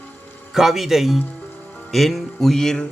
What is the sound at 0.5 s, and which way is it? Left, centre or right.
Speech, centre.